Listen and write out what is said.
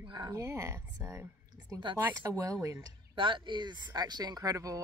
Wow. Yeah, so it's been quite a whirlwind. That is actually incredible.